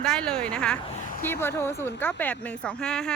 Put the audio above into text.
ได้เลยนะคะ ที่เบอร์โทร 098125